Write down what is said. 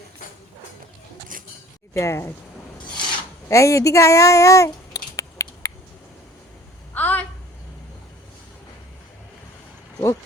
দেখ, এই এদিকে আয় আয় আয়। আয়। ও।